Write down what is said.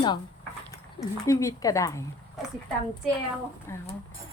เนาะ ชีวิตก็ได้ ก็สิตำแจ่ว เอา